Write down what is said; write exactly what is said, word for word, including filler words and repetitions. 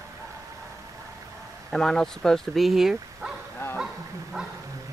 Am I not supposed to be here? No.